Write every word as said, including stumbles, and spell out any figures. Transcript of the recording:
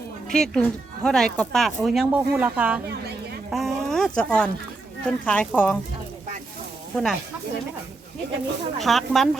พริกถุงเท่าใดก็ป้าโอ้ยยังบ่ฮู้ราคา ป้าจะอ่อนเพิ่นขายของ พุ่นน่ะ ผักมัน